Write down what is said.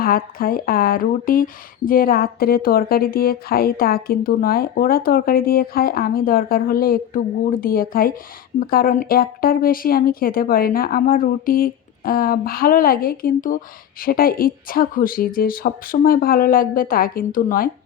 ভাত খাই। আর রুটি যে রাত্রে তরকারি দিয়ে খাই তা কিন্তু নয়, ওরা তরকারি দিয়ে খায়, আমি দরকার হলে একটু গুড় দিয়ে খাই, কারণ একটার বেশি আমি খেতে পারি না। আমার রুটি ভালো লাগে, কিন্তু সেটা ইচ্ছা খুশি, যে সবসময় ভালো লাগবে তা কিন্তু নয়।